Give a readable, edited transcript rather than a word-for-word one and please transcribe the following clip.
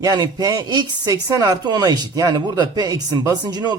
Yani Px 80 artı 10'a eşit. Yani burada Px'in basıncı ne oldu?